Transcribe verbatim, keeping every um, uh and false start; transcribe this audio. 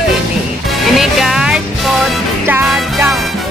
Ini, ini guys, gochujang.